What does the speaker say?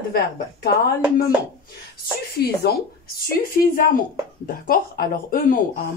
Verbe calmement. Suffisant, suffisamment. D'accord? Alors, ement.